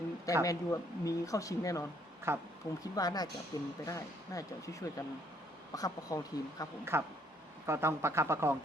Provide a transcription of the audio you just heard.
แต่แมนยูมีเข้าชิงแน่นอน ครับ ผมคิดว่าน่าจะเป็นไปได้ น่าจะช่วยๆกันประคับประคองทีมครับผม ครับ ก็ต้องประคับประคอง